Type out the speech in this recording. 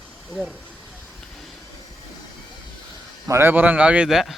ಮಳೆ ಬರಂಗೆ ಆಗೈತೆ.